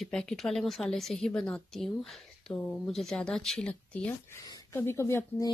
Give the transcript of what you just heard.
Packet वाले मसाले से ही बनाती हूँ तो मुझे ज़्यादा अच्छी लगती है। कभी कभी अपने।